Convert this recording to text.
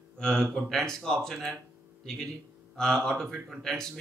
Contents का option है, ठीक है जी। Auto fit contents में।